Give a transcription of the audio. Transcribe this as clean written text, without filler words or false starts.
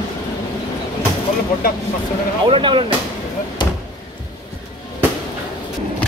කොල්ල පොඩ්ඩක් පස්සට ගහන්න. අවුලක් නෑ, අවුලක් නෑ.